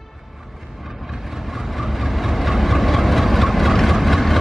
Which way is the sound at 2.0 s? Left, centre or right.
Centre.